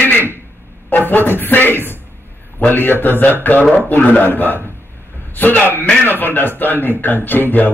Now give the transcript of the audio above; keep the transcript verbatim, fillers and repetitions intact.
Meaning of what it says. وَلِيَتَذَكَّرَ أُولُو الْأَلْبَابِ. So that men of understanding can change their